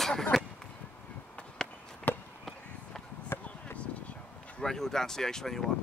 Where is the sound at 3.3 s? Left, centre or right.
Left.